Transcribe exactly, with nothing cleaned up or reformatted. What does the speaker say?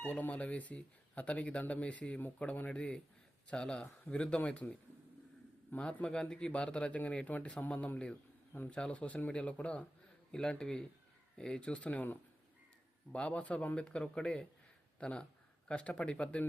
పూలమాల వేసి అతనికి దండం వేసి మొక్కడం అనేది చాలా విరుద్ధమవుతుంది. మహాత్మా గాంధీకి భారత రాజ్యాంగానికి ఎటువంటి సంబంధం లేదు. మనం చాలా సోషల్ మీడియాలో కూడా ఇలాంటివి చూస్తూనే ఉన్నాం. బాబాసాహెబ్ అంబేద్కర్ ఒక్కడే తన కష్టపడి పద్దెనిమిది.